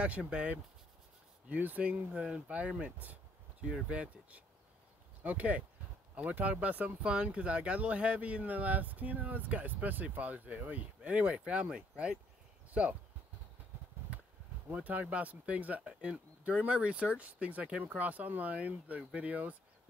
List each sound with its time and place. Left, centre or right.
0.2 s speech: right
1.5 s speech: right
3.6 s speech: right
14.7 s speech: right
15.8 s speech: centre